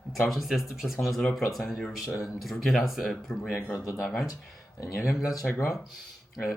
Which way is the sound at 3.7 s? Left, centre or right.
Left.